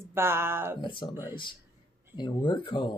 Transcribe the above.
Bob. That's so nice. And we're calm.